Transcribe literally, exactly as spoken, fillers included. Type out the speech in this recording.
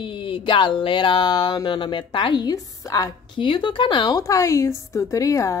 Galera, meu nome é Thaís, aqui do canal Thaís Tutoriais.